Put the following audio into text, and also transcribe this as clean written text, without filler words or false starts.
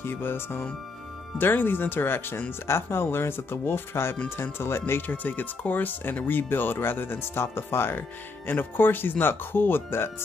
Kiva is home. During these interactions, Aphmau learns that the wolf tribe intend to let nature take its course and rebuild rather than stop the fire. And of course she's not cool with that.